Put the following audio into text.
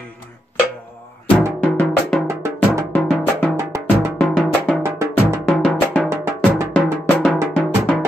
Four.